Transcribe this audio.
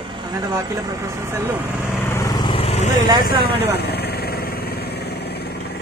അങ്ങനത്തെ ബാക്കിയുള്ള പ്രൊഫഷണൽസ് എല്ലാം ഉണ്ട്. ഒന്ന് റിലാക്സ് ആകാൻ വേണ്ടി വന്നതാണ്.